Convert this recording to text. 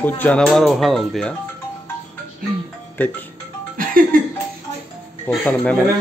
Bu canavar Orhan oldu ya. Peki. Volkan'ım hemen.